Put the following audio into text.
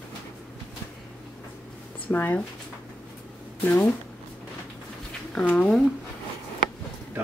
Smile. No? Oh.